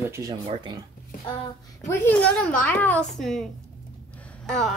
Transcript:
Which isn't working. We can go to my house and.